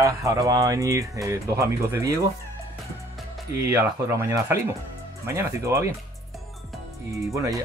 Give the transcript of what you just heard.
Ahora van a venir dos amigos de Diego y a las 4 de la mañana salimos. Mañana, si todo va bien. Y bueno,